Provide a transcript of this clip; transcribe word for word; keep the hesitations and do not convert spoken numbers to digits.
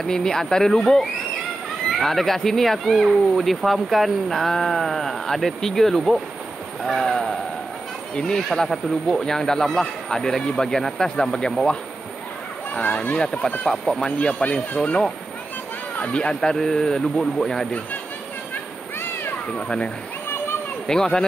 Ni, ni antara lubuk. Ha, dekat sini aku difahamkan uh, ada tiga lubuk. Uh, ini salah satu lubuk yang dalam lah. Ada lagi bahagian atas dan bahagian bawah. Ha, inilah tempat-tempat pot mandi yang paling seronok di antara lubuk-lubuk yang ada. Tengok sana. Tengok sana.